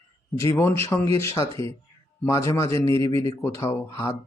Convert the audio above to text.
জীবনসঙ্গীর সাথে মাঝে মাঝে নিরিবিলি কোথাও হাত।